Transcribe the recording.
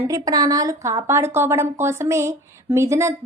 తండ్రి ప్రాణాలు కాపాడుకోవడం కోసమే మిథున.